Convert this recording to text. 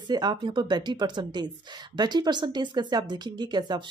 आप यहाँ पर बैटरी परसेंटेज कैसे आप देखेंगे, कैसे आप।